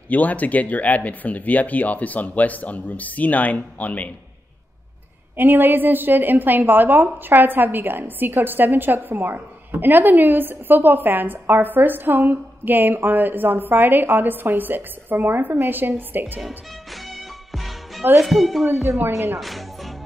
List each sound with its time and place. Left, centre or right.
0.1 s speech: left
5.4 s a woman's voice: right
17.5 s music: centre
18.2 s speech: centre
18.9 s speech: right
19.4 s music: centre